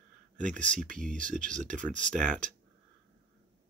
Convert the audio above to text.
I think the CPU usage is a different stat.